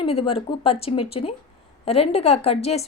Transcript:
8 వరకు పచ్చిమిర్చిని రెండుగా కట్ చేసి.